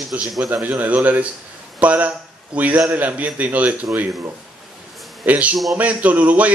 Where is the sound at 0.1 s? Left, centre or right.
Right.